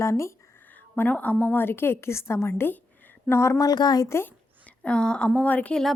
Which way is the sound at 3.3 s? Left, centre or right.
Left.